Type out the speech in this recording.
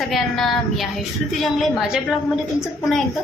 सगळ्यांना, मी आहे श्रुती जंगले. माझ्या ब्लॉगमध्ये तुमचं पुन्हा एकदा.